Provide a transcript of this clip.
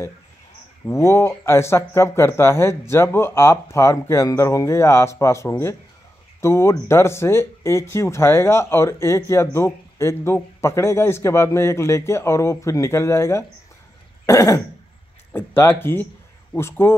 वो ऐसा कब करता है, जब आप फार्म के अंदर होंगे या आसपास होंगे तो वो डर से एक ही उठाएगा और एक या दो, एक दो पकड़ेगा, इसके बाद में एक लेके और वो फिर निकल जाएगा ताकि उसको।